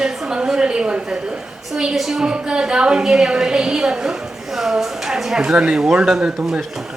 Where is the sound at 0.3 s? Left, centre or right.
Centre.